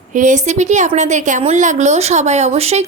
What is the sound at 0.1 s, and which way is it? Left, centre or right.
A woman's voice, right.